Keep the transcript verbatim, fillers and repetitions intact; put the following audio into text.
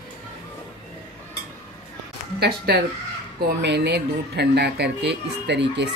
Custard को मैंने दूध ठंडा करके इस तरीके से।